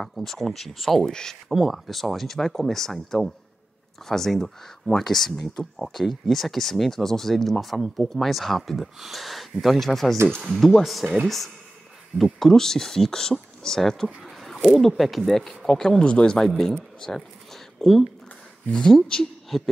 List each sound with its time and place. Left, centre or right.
0.1 s speech: centre; by 16.3 s left
16.3 s speech: centre
19.1 s speech: centre
19.5 s speech: centre